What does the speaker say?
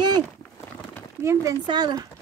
Bien pensado.